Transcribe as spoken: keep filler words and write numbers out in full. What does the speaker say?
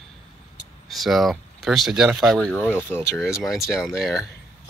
So first, identify where your oil filter is. Mine's down there.